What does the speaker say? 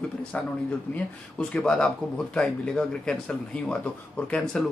कोई परेशान होने की जरूरत नहीं है। उसके बाद आपको बहुत टाइम मिलेगा अगर कैंसिल नहीं हुआ तो, और कैंसिल।